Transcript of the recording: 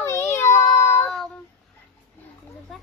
Wiwom.